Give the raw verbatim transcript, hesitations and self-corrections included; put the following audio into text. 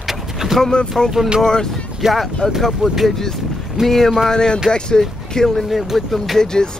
Coming from from north, got a couple digits. Me and my damn Dexter killing it with them digits.